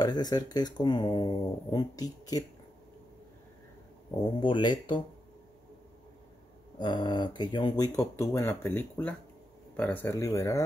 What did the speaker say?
Parece ser que es como un ticket o un boleto que John Wick obtuvo en la película para ser liberado.